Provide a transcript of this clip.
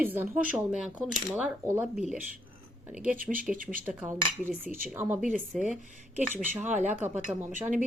Yüzden hoş olmayan konuşmalar olabilir. Hani geçmiş geçmişte kalmış birisi için ama birisi geçmişi hala kapatamamış. Hani.